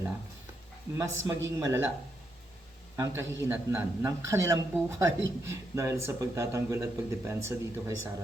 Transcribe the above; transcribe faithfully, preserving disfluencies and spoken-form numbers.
Mas maging malala ang kahihinatnan ng kanilang buhay dahil sa pagtatanggol at pagdepensa dito kay Sara.